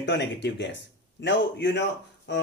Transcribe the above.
Electronegative gas. Now you know.